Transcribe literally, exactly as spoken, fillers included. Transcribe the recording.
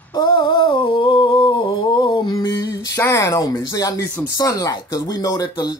Oh, me. Shine on me. See, I need some sunlight because we know that the,